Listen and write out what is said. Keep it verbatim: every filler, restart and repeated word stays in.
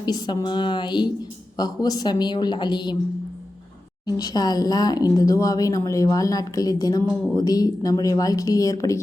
ஃபிஸ் ஸமாஇ வஹுவ ஸமீஉல் அலீம். இன்ஷா அல்லாஹ் இந்த துவாவை நம்முடைய வாழ்நாட்களில் தினமும் ஓதி நம்முடைய வாழ்க்கையில் ஏற்படுகிற.